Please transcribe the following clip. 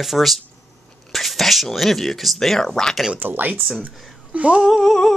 First professional interview, because they are rocking it with the lights and... Oh.